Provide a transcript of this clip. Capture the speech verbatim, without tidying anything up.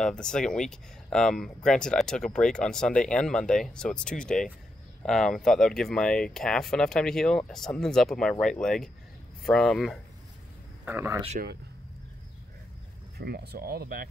Of the second week. Um, granted, I took a break on Sunday and Monday, so it's Tuesday. Um, thought that would give my calf enough time to heal. Something's up with my right leg from, I don't know how to show it. From, so all the back